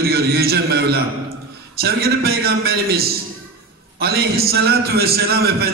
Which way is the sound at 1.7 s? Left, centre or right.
Right.